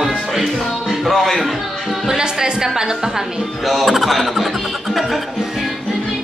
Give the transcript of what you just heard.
Na-stress. Pero okay naman. Kung na-stress ka, paano pa kami? Yo, mukha naman.